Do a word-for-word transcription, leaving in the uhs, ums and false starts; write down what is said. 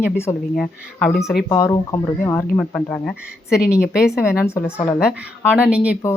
எப்படி சொல்லுவீங்க அப்படின்னு சொல்லி பாருவும் கமருதையும் ஆர்கியூமெண்ட் பண்ணுறாங்க. சரி, நீங்கள் பேச வேணாம்னு சொல்ல சொல்லலை, ஆனால் நீங்கள் இப்போ.